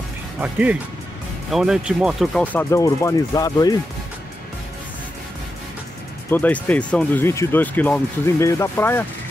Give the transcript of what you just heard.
Aqui é onde a gente mostra o calçadão urbanizado aí. Toda a extensão dos 22,5 km da praia.